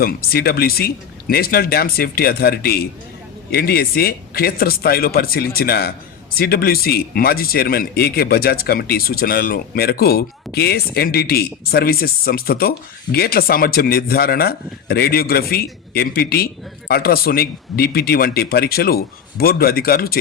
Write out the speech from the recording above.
CWC, National Dam Safety Authority NDSA క్షేత్రస్థాయిలో పరిశీలించిన CWC మాజీ chairman AK Bajaj committee సూచనల మేరకు కేఎస్ఎన్డిటి సర్వీసెస్ సంస్థతో గేట్ల సామర్థ్యం నిర్ధారణ, radiography, MPT, ultrasonic, DPT వంటి పరీక్షలు బోర్డు అధికారులు.